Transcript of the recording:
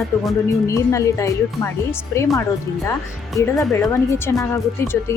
ತಗೊಂಡು ನೀವು ನೀರಿನಲ್ಲಿ ಡೈಲ್ಯೂಟ್ ಮಾಡಿ ಸ್ಪ್ರೇ ಮಾಡೋದ್ರಿಂದ ಗಿಡದ ಬೆಳವಣಿಗೆ ಚೆನ್ನಾಗಾಗುತ್ತೆ, ಜೊತೆಗೆ.